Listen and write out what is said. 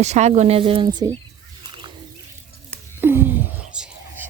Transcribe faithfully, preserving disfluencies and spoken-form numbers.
শাকও নিয়ে যাবেন।